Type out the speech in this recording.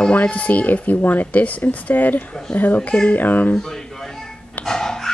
I wanted to see if you wanted this instead, the Hello Kitty.